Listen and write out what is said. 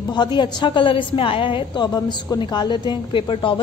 बहुत ही अच्छा कलर इसमें आया है। तो अब हम इसको निकाल लेते हैं पेपर टॉवल।